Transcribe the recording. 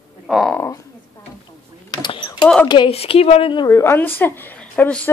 Aw. Well, okay, so keep on in the room. On the episode.